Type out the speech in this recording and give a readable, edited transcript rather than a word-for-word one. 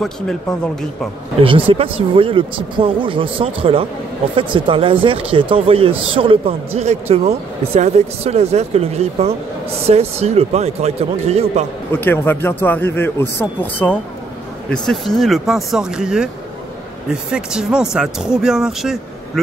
Toi qui mets le pain dans le grille-pain. Et je sais pas si vous voyez le petit point rouge au centre là. En fait, c'est un laser qui est envoyé sur le pain directement. Et c'est avec ce laser que le grille-pain sait si le pain est correctement grillé ou pas. Ok, on va bientôt arriver au 100%. Et c'est fini, le pain sort grillé. Effectivement, ça a trop bien marché.